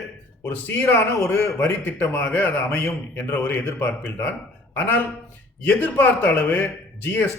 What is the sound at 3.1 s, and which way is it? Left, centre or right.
A man's voice, left.